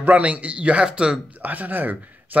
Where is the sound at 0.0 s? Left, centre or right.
Right.